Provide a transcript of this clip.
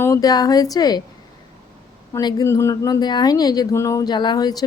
দেওয়া হয়েছে, অনেকদিন ধুনো টুনো দেওয়া হয়নি, এই যে ধুনো জ্বালা হয়েছে।